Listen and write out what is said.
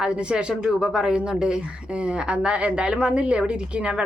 അതിനുശേഷം രൂപ പറയുന്നുണ്ട്, എന്നാ എന്തായാലും വന്നില്ലേ, എവിടെ ഇരിക്കും, ഞാൻ.